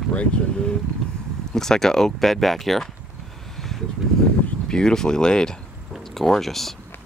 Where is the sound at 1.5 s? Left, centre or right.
Centre.